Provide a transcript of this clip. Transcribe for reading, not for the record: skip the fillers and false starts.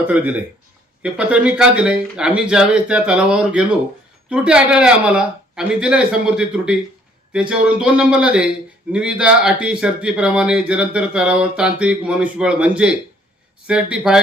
पत्र दिलंय. हे पत्र मी का दिलंय? आम्ही ज्यावेळेस त्या तलावावर गेलो, त्रुटी आढळल्या आम्हाला. आम्ही दिलंय समोर ती त्रुटी. त्याच्यावरून 2 नंबरला दे, निविदा अटी शर्तीप्रमाणे जलंतर तलावावर तांत्रिक मनुष्यबळ म्हणजे सर्टिफाईड.